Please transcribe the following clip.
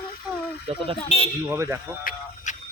যতটা clear view হবে দেখো।